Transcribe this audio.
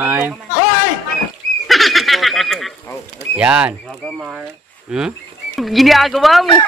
Yan. Ginagawa mo.